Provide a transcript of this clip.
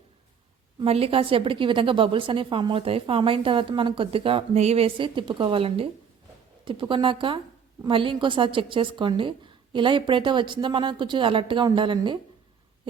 మళ్ళీ కాసేపటికి ఈ విధంగా బబుల్స్ అనేవి ఫామ్ అవుతాయి. ఫామ్ అయిన తర్వాత మనం కొద్దిగా నెయ్యి వేసి తిప్పుకోవాలండి. తిప్పుకున్నాక మళ్ళీ ఇంకోసారి చెక్ చేసుకోండి. ఇలా ఎప్పుడైతే వచ్చిందో మనం కొంచెం అలర్ట్గా ఉండాలండి.